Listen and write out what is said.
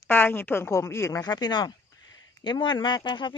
ป่าเห็ดเผิ้งขมอีกนะคะ พี่น้อง ยายม่วนมากนะคะ